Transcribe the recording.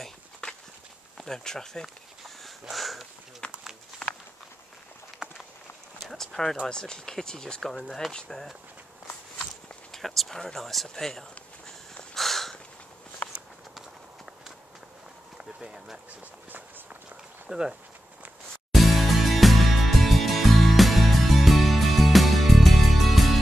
No traffic. Cat's Paradise, little kitty just gone in the hedge there. Cat's Paradise up here. The BMX is the best. Do they?